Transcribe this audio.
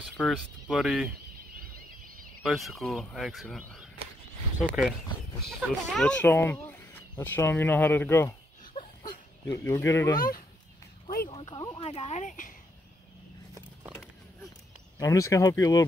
First bloody bicycle accident. It's okay. Let's show them. Let's show them you know how to go. You'll get it in. Wait, go. I got it. I'm just gonna help you a little.